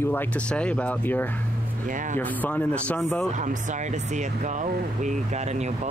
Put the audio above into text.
You would like to say about your fun in the sunboat? I'm sorry to see it go. We got a new boat.